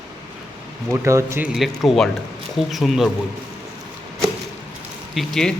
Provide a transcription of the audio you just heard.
বইটা হচ্ছে electro world, খুব সুন্দর বই। টিকে।